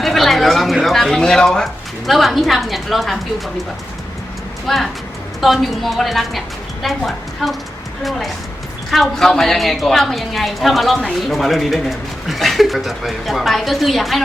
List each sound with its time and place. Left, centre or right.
0.0 s speech: centre
4.6 s a man's voice: centre
8.9 s a man's voice: centre